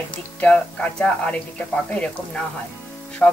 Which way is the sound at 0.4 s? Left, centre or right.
Centre.